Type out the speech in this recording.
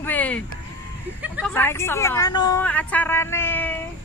Be. Saiki iki anu acarane.